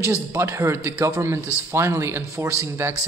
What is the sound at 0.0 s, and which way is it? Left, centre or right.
Speech, right.